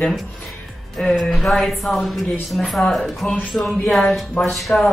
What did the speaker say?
Gayet sağlıklı geçti. Mesela konuştuğum diğer başka